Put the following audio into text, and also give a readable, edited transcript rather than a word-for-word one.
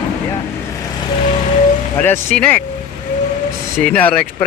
Ya. Ada Sinek, Sinar Express.